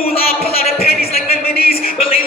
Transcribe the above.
I'll pull out her panties like memories. But lately